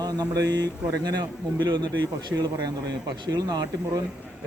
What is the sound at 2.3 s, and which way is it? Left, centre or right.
Speech, right.